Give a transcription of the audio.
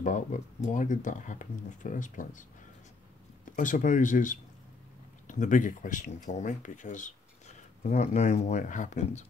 About, but why did that happen in the first place? I suppose is the bigger question for me, because without knowing why it happened,